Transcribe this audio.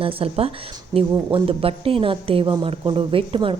ಸ್ವಲ್ಪ ನೀವು ಒಂದು ಬಟ್ಟೆನ ತೇವ ಮಾಡಿಕೊಂಡು ವೆಟ್ ಮಾಡ್ಕೊಂಡು.